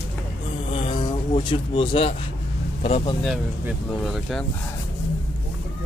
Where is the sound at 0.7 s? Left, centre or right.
Left.